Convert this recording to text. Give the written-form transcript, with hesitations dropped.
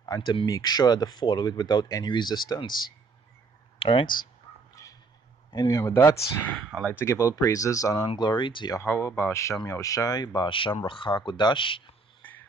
And to make sure that they follow it without any resistance. All right? Anyway, with that, I'd like to give all praises, honor, and glory to Yahweh, Ba'ashem Yahushai, Ba'ashem Racha Kudash.